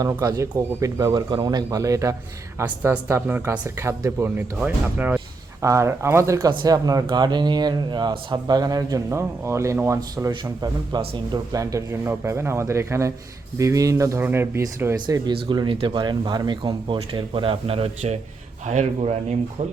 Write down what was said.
কাজে কোকোপিট ব্যবহার করা অনেক ভালো। এটা আস্তে আস্তে আপনার গাছের খাদ্যে পরিণত হয়। আপনারা আর আমাদের কাছে আপনার গার্ডেনিংয়ের ছাদ বাগানের জন্য all in one solution পাবেন, প্লাস ইনডোর প্ল্যান্টের জন্য পাবেন। আমাদের এখানে বিভিন্ন ধরনের বীজ রয়েছে, এই বীজগুলো নিতে পারেন। ভার্মি কম্পোস্ট, এরপরে আপনার হচ্ছে হায়ের গুঁড়া, নিমখোল।